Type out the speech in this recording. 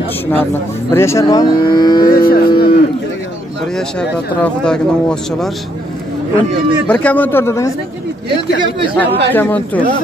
Tushunarli. Bir yashar bormi? 1 yashar atrofidagi novvoschalar. 1 kam 14 dedingizmi? 2 kam 14.